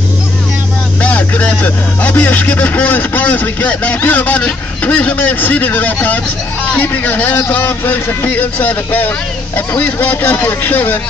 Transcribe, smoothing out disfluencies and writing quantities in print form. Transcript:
Matt, good answer. I'll be your skipper for as far as we get. Now, a few reminders, please remain seated at all times, keeping your hands, arms, legs, and feet inside the boat. And please watch after your children.